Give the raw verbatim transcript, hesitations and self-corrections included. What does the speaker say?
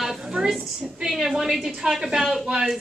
Uh, first thing I wanted to talk about was